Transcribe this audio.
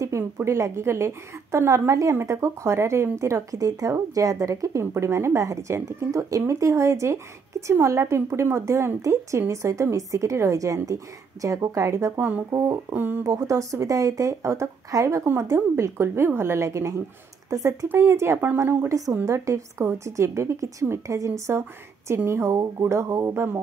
ପିମ୍ପୁଡ଼ି ଲାଗିଗଲେ ତ ନର୍ମାଲି ଆମେ ତାକୁ ଖରାରେ ଏମିତି ରଖିଦେଇଥାଉ, ଯାହାଦ୍ୱାରା କି ପିମ୍ପୁଡ଼ିମାନେ ବାହାରିଯାଆନ୍ତି। କିନ୍ତୁ ଏମିତି ହୁଏ ଯେ କିଛି ମଲା ପିମ୍ପୁଡ଼ି ମଧ୍ୟ ଏମିତି ଚିନି ସହିତ ମିଶିକିରି ରହିଯାଆନ୍ତି, ଯାହାକୁ କାଢ଼ିବାକୁ ଆମକୁ ବହୁତ ଅସୁବିଧା ହେଇଥାଏ ଆଉ ତାକୁ ଖାଇବାକୁ ମଧ୍ୟ ବିଲକୁଲ ବି ଭଲ ଲାଗେ ନାହିଁ। ତ ସେଥିପାଇଁ ଆଜି ଆପଣମାନଙ୍କୁ ଗୋଟେ ସୁନ୍ଦର ଟିପ୍ସ କହୁଛି। ଯେବେ ବି କିଛି ମିଠା ଜିନିଷ, ଚିନି ହଉ, ଗୁଡ଼ ହଉ ବା।